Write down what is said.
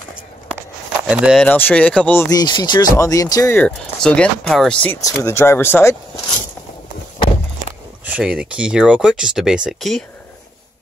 And then I'll show you a couple of the features on the interior. So again, power seats for the driver's side. I'll show you the key here real quick, just a basic key.